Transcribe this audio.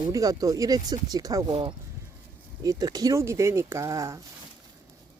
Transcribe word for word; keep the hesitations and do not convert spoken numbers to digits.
우리가 또 이랬었지 하고 이 또 기록이 되니까.